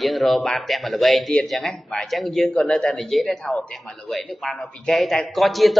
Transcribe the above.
យើងរកបានផ្ទះមួយល្វែងទៀតអញ្ចឹងណា។ បាទ អញ្ចឹងយើងក៏នៅតែនិយាយដែរថាផ្ទះមួយល្វែងនេះបានមកពីគេ តែក៏ជា។